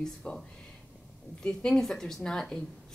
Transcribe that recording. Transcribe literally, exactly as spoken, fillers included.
Useful. The thing is that there's not a